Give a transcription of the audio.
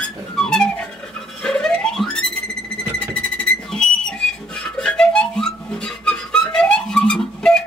Peraí.